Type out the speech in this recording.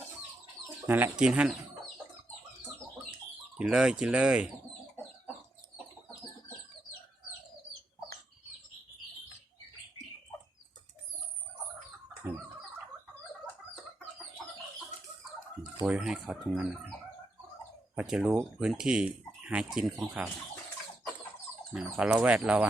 นั่นแหละกินหั่น กินเลยกินเลย โปรยให้เขาตรงนั้นนะครับ เขาจะรู้พื้นที่หากินของเขา เขาระแวดระวัง